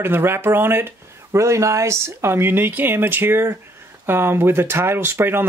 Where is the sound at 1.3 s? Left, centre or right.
Right.